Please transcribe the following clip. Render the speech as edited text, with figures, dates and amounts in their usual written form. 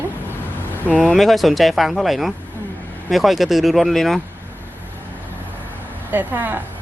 อ๋อไม่ค่อยสนใจฟางเท่าไหร่เนาะ ไม่ค่อยกระตือรือร้นเลยเนาะ แต่ถ้า